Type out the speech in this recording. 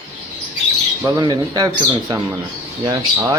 Balım benim. Gel kızım sen bana. Gel.